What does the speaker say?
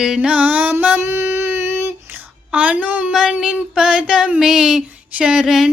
நாமம். அனுமனின் பதமே சரண.